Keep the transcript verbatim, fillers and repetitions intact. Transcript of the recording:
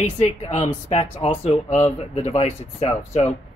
Basic um, specs also of the device itself. So.